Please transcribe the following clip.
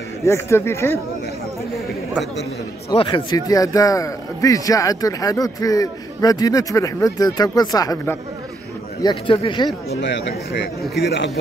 ياك انت بخير؟ واخا سيدي، هذا بيجا عنده الحانوت في مدينة بن حمد، تاكل صاحبنا. ياك انت بخير؟ والله يعطيك الخير. وكي داير.